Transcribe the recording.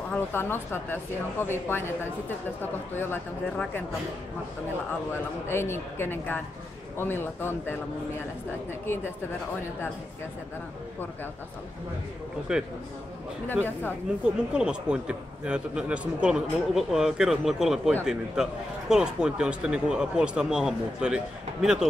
Halutaan nostaa, että jos siihen on kovia paineita, niin sitten pitäisi tapahtua jollain tämmöisillä rakentamattomilla alueilla, mutta ei niin kenenkään omilla tonteilla mun mielestä. Että ne kiinteistövero on jo tällä hetkellä sen verran korkealla tasolla. Okei. Mitä mieltä sä oot? Mun kolmas pointti, näistä mun kolme, kerroit mulle kolme pointtia, niin kolmas pointti on sitten niin kuin puolestaan maahanmuutto. Eli minä toivon,